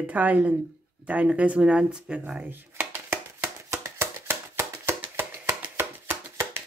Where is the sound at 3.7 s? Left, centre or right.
Right.